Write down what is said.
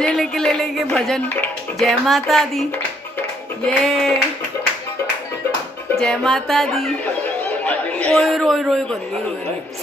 लेके ले लेके भजन, जय माता दी, ये जय माता दी। ओए रोए रोए करनी, रोए रोए।